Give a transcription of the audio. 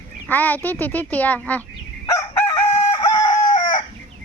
আয় আয়, তিতি তিতি, আয় আয়।